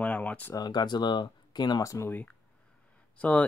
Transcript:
When I watched Godzilla King of the Monster movie. So.